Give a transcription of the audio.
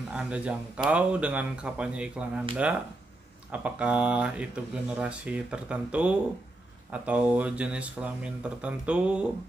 Anda jangkau dengan kampanye iklan Anda. Apakah itu generasi tertentu atau jenis kelamin tertentu.